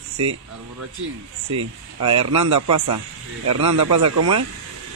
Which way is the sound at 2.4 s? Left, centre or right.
Right.